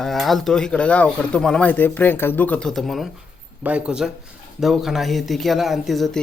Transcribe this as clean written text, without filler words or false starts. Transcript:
आलतो इकडं गावाकडं, तुम्हाला माहिती आहे प्रियंका दुखत होतं म्हणून बायकोचं दवाखाना हे ते केला आणि तिचं ते.